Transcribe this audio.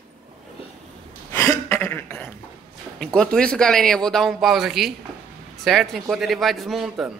Enquanto isso, galerinha, eu vou dar um pause aqui, certo? Enquanto ele vai desmontando.